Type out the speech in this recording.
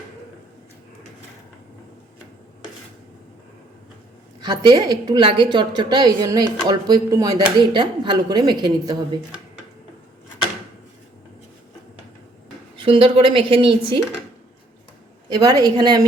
হাতে একটু লাগে চটচটা, এই জন্য অল্প একটু ময়দা দিয়ে এটা ভালো করে মেখে নিতে হবে। সুন্দর করে মেখে নিয়েছি। এবার এখানে আমি